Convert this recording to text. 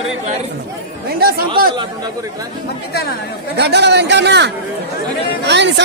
రెండో సంపత్, గడ్డల వెంకన్న ఆయన.